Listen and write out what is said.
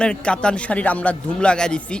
কাতান শাড়ির আমরা ধুম লাগাই দিছি।